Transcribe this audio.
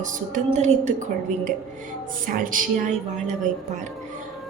சுதந்தரித்துக் கொள்வீங்க. சாட்சியாய் வாழ வைப்பார்.